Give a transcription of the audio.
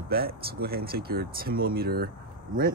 Back, so go ahead and take your 10 millimeter wrench.